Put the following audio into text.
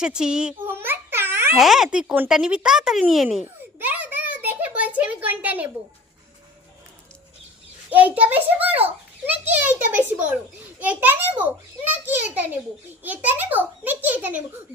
এসেছি। ওমা তাই? হ্যাঁ, তুই কোনটা নিবি তাড়াতাড়ি নিয়ে নে। দাঁড়াও দাঁড়াও, দেখে বলছি আমি কোনটা নেব। এইটা বেশি বড় নাকি এইটা বেশি বড়? এটা নেব নাকি এটা নেব? এটা নেব নাকি এটা নেব?